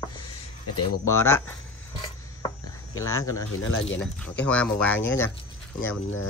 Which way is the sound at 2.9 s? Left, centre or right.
Centre.